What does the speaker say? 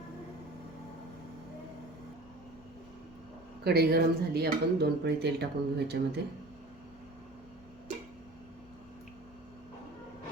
कढई गरम झाली, आपण 2 पळी तेल टाकून घेऊ याच्यामध्ये.